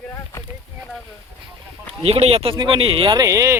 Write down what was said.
इकडे येतच नाही कोणी. अरे.